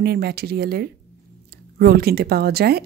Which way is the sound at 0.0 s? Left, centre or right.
Right.